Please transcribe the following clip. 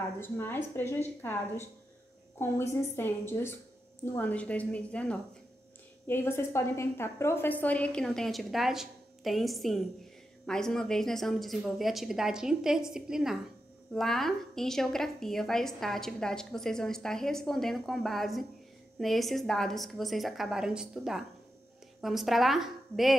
Mais prejudicados com os incêndios no ano de 2019. E aí vocês podem perguntar, professora, e aqui não tem atividade? Tem sim. Mais uma vez, nós vamos desenvolver atividade interdisciplinar. Lá em Geografia vai estar a atividade que vocês vão estar respondendo com base nesses dados que vocês acabaram de estudar. Vamos para lá? Beijo!